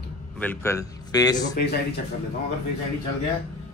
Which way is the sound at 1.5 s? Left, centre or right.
Left.